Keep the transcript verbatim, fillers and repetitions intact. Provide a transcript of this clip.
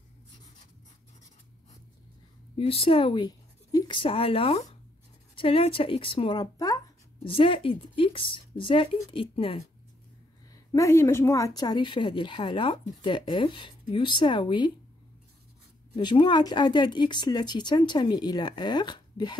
يساوي x على ثلاثة x مربع زائد x زائد اثنان. ما هي مجموعة التعريف في هذه الحالة؟ D F يساوي مجموعة الأعداد x التي تنتمي إلى R.